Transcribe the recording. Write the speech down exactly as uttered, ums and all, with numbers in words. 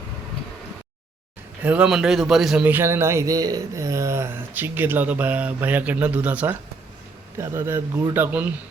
हे बघा मंडळी, दुपारी समीक्षाने ना इथे अं, चीक घेतला होता भया भैयाकडनं दुधाचा. ते आता त्यात गूळ टाकून.